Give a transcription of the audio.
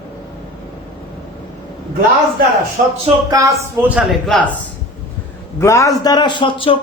Glass দ্বারা স্বচ্ছ কাঁচ পৌঁছালে, গ্লাস দ্বারা স্বচ্ছ।